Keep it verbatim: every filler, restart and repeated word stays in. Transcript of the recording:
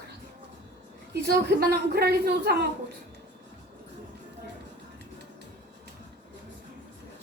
I co, chyba nam ukradli znowu samochód.